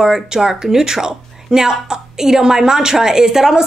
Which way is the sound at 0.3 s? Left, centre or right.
Centre.